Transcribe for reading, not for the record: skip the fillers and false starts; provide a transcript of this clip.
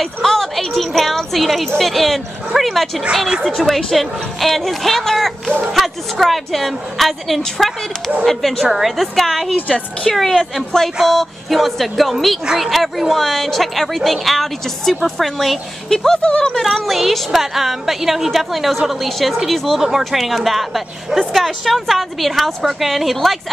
He's all of 18 pounds, so you know he'd fit in pretty much in any situation, and his handler has described him as an intrepid adventurer. This guy, he's just curious and playful. He wants to go meet and greet everyone, check everything out. He's just super friendly. He pulls a little bit on leash, but you know, he definitely knows what a leash is. Could use a little bit more training on that, but this guy's shown signs of being housebroken. He likes